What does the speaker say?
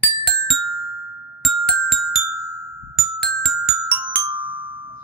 (no speech)